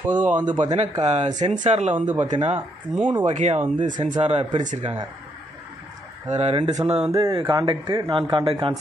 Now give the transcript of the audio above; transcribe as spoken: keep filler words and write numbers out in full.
பொதுவாக வந்து பார்த்தீங்கன்னா க சென்சாரில் வந்து பார்த்தீங்கன்னா மூணு வகையாக வந்து சென்சாரை பிரிச்சிருக்காங்க. அதில் ரெண்டு சொன்னது வந்து காண்டாக்டு, நான் காண்டாக்ட்.